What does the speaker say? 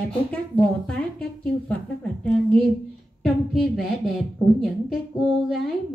Của các Bồ Tát, các chư Phật rất là trang nghiêm, trong khi vẻ đẹp của những cái cô gái.